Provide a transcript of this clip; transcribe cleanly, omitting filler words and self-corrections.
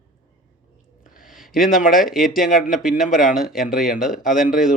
ഇനി നമ്മുടെ ATM കാർഡിന്റെ പിൻ നമ്പറാണ് എന്റർ ചെയ്യേണ്ടത്. അത് എന്റർ ചെയ്ത്.